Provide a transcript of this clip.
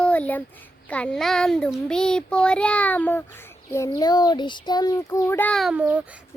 കണ്ണാന്തുമ്പി പോരാമോ, എന്നോടിഷ്ടം കൂടാമോ?